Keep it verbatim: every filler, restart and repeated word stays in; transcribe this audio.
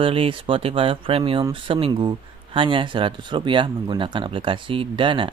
Beli Spotify Premium seminggu hanya seratus rupiah menggunakan aplikasi Dana.